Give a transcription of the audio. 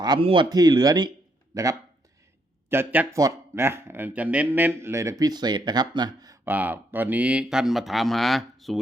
3 งวดที่เหลือนี้นะครับ จะแจ็คพอตนะจะเน้นๆเลยนะพิเศษนะครับนะว่าตอนนี้ท่านมาถามหา